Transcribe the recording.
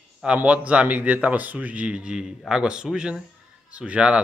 A moto dos amigos dele tava suja de água suja, né? Sujaram.